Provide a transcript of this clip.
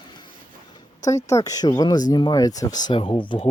Та й так, що воно знімається все вгору.